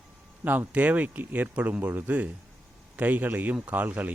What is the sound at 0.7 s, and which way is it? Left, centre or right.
Speech, centre.